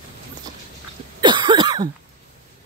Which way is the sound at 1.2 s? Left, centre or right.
Centre.